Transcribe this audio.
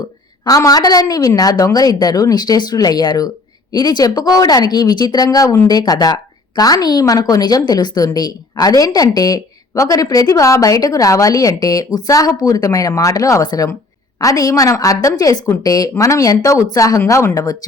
ఆ మాటలన్నీ విన్న దొంగలిద్దరూ నిశ్చేష్టులయ్యారు. ఇది చెప్పుకోవడానికి విచిత్రంగా ఉందే కదా, కానీ మనకు నిజం తెలుస్తుంది. అదేంటంటే ఒకరి ప్రతిభ బయటకు రావాలి అంటే ఉత్సాహపూరితమైన మాటలు అవసరం. అది మనం అర్థం చేసుకుంటే మనం ఎంతో ఉత్సాహంగా ఉండవచ్చు.